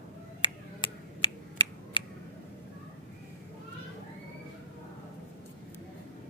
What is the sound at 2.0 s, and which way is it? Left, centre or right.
Tick, left.